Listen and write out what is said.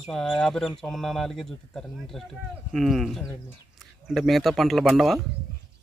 52 04 చూపిస్తారండి ఇంట్రెస్ట్. అదండి. అంటే మిగతా పంటలు పండవా?